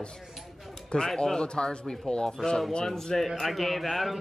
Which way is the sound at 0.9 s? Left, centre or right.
Centre.